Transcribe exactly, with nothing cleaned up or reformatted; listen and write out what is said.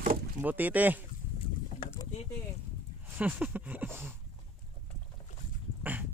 Butite. Butite.